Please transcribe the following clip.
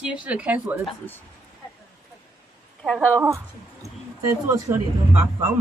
新式开锁的姿势。开开了吗？在坐车里头把房。